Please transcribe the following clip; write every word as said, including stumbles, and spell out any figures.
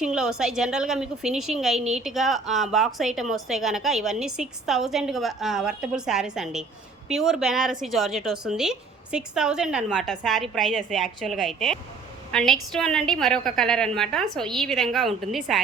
లో వస్తాయి. జనరల్గా మీకు ఫినిషింగ్ అయి నీట్గా బాక్స్ ఐటమ్ వస్తే కనుక ఇవన్నీ six thousand worthable saris అండి. ప్యూర్ బెనారసీ జార్జెట్ వస్తుంది. సిక్స్ థౌజండ్ అనమాట శారీ ప్రైజెస్ యాక్చువల్గా అయితే. And next one అండి, మరొక కలర్ అనమాట. సో ఈ విధంగా ఉంటుంది శారీ.